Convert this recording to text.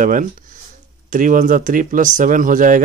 7, 3 1 3 plus 7 हो जाएगा।